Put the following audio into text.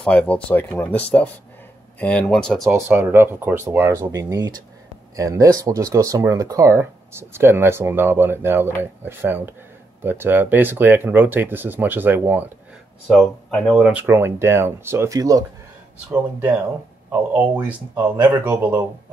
5 volts so I can run this stuff. And once that's all soldered up, of course, the wires will be neat. And this will just go somewhere in the car. It's got a nice little knob on it now that I found. But basically, I can rotate this as much as I want. So I know that I'm scrolling down. So if you look, scrolling down, I'll never go below.